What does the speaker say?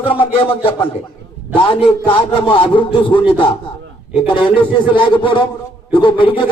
మనకి ఏమని చెప్పండి. దానికి కారణము అభివృద్ధి శూన్యత. ఇక్కడ ఇండస్ట్రీస్ లేకపోవడం, ఇక మెడికల్.